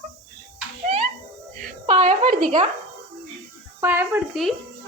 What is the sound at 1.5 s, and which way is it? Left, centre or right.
Speech, right.